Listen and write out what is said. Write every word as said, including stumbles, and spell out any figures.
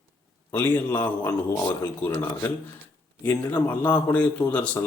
ரலியல்லாஹு அன்ஹு அவர்கள் கூறினார்கள், என்னிடம் அல்லாஹுடைய தூதர்.